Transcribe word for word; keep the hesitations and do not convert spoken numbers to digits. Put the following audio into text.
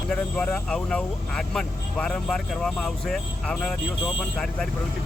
સંગઠન દ્વારા આવું નવું આગમન વારંવાર કરવામાં આવશે. આવનારા દિવસોમાં પણ સારી સારી પ્રવૃત્તિ.